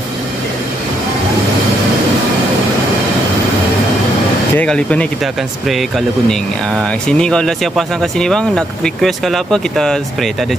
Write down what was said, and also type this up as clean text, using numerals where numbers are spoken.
Okey, kaliper ni kita akan spray color kuning. Sini kalau dah siap pasang kat sini bang, nak request color apa kita spray, tak ada.